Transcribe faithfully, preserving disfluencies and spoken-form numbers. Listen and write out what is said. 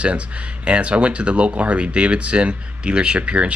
Sense. And so I went to the local Harley Davidson dealership here in